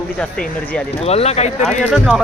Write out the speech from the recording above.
एवढी जास्त एनर्जी आली ना. बोल ना काहीतरी. आम्ही असंच.